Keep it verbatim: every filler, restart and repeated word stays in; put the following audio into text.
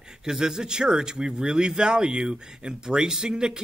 'Cause as a church, we really value embracing the